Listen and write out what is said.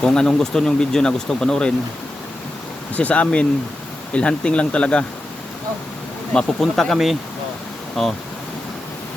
Kung anong gusto nyong video na gustong panoorin. Kasi sa amin, hill hunting lang talaga. Mapupunta kami. Oh.